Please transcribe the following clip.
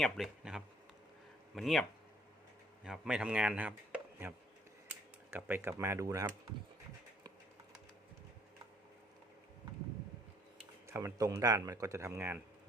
ยบเลยนะครับ มันเงียบ นะครับ ไม่ทำงานนะครับนะครับ กลับไปกลับมาดูนะครับ ถ้ามันตรงด้านมันก็จะทำงาน